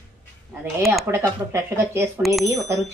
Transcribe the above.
అదే అప్పటికప్పుడు ఫ్రెష్గా చేసుకునేది ఒక రుచి.